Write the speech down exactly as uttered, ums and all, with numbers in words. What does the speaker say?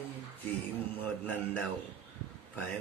Chỉ một lần đầu phải.